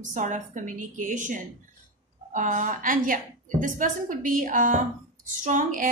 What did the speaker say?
sort of communication. And yeah, this person could be a strong